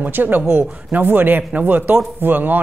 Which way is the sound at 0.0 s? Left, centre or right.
Right.